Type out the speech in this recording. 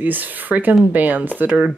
These freaking bands that are